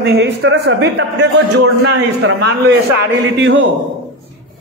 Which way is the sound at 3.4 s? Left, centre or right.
Right.